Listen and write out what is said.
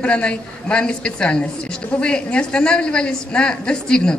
Выбранной вами специальности, чтобы вы не останавливались на достигнутом.